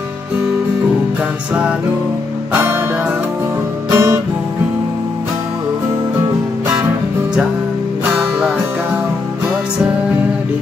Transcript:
Ku kan selalu ada untukmu. Janganlah kau bersedih.